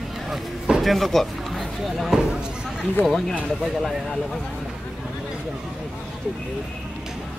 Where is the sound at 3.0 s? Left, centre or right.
Left.